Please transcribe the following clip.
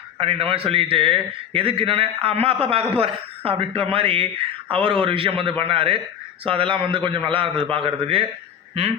அப்படின்ற மாதிரி சொல்லிட்டு, எதுக்கு என்னென்ன அம்மா அப்பா பார்க்க போகிறேன் அப்படின்ற மாதிரி அவர் ஒரு விஷயம் வந்து பண்ணார். ஸோ அதெல்லாம் வந்து கொஞ்சம் நல்லா இருந்தது பார்க்குறதுக்கு.